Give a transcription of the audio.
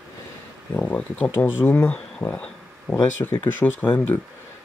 Et on voit que quand on zoome, voilà, on reste sur quelque chose quand même de